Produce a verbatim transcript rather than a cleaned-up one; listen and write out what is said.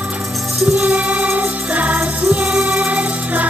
Śnieżka, Śnieżka.